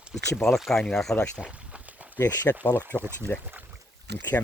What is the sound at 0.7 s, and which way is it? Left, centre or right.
Speech, centre.